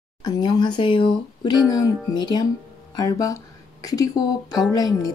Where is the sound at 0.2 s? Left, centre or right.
Centre.